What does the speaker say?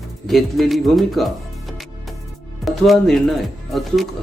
घेतलेली भूमिका अथवा निर्णय अचूक.